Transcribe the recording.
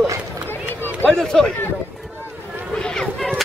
Vai del Soi!